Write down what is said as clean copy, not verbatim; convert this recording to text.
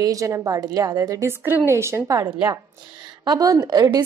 വിവേചനം പാടില്ല, അതായത് ഡിസ്ക്രിമിനേഷൻ പാടില്ല. അപ്പോൾ.